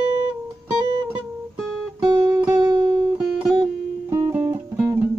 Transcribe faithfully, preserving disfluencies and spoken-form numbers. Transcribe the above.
(no speech)